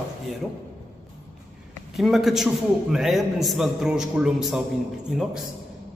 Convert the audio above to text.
ديالو. كما كتشوفوا معايا بالنسبة للدروج كلهم مصاوبين بال inox.